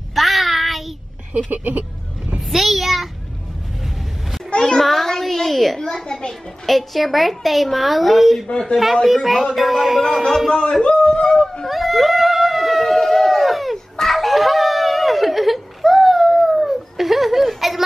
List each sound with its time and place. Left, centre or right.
0.1 s child singing: centre
1.5 s speech: right
2.5 s a woman's voice: centre
4.5 s a sound: left
4.7 s a child's voice: centre
5.8 s a child's voice: centre
6.6 s a woman's voice: centre
8.5 s speech: left
9.0 s a woman's voice: centre
10.8 s speech: left
11.6 s a sound: centre
12.8 s a sound: centre